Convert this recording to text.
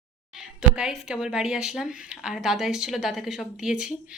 তো গাইস কেবল বাড়ি আসলাম, আর দাদা এসেছিলো, দাদাকে সব দিয়েছি।